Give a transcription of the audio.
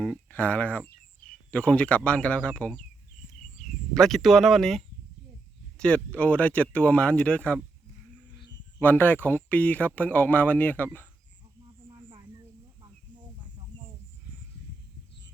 หาแล้วครับ เดี๋ยวคงจะกลับบ้านกันแล้วครับผม ได้กี่ตัวนะวันนี้ เจ็ดโอ้ได้เจ็ดตัวหมานอยู่ด้วยครับ วันแรกของปีครับ เพิ่งออกมาวันนี้ครับ ออกมาประมาณบ่ายโมงแล้วบ่ายโมงบ่าย2 โมง